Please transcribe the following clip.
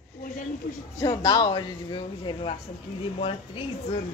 O Rogério não podia. João, dá ódio de ver o Rogério laçando, que demora 3 anos.